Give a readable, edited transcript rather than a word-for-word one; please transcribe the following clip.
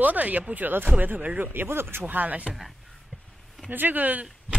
的也不觉得特别特别热，也不怎么出汗了。现在，那这个。